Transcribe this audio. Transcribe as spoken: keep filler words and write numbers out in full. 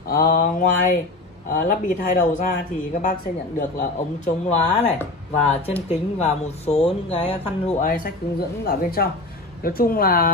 À, ngoài à, lắp bịt hai đầu ra thì các bác sẽ nhận được là ống chống lóa này và chân kính và một số những cái khăn lụa hay sách hướng dẫn ở bên trong. Nói chung là.